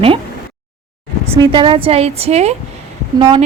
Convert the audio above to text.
স্মিতারা চাইছে নন।